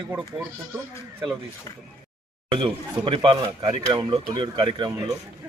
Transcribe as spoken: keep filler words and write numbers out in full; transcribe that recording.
కూడా కోరుకుంటూ సెలవు తీసుకుంటున్నాం. ఈరోజు సుపరిపాలన కార్యక్రమంలో, తొలి కార్యక్రమంలో.